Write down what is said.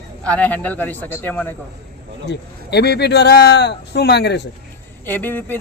આને હેન્ડલ કરી શકે તે મને કહો. જી, એબીવીપી દ્વારા શું માંગ રહેશે? એબીવીપી.